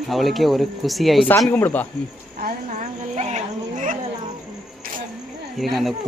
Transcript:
அவளுக்கே ஒரு குஷி ஆயிடுச்சு. சாமி கும்பிடுப்பா. இருங்க அந்த.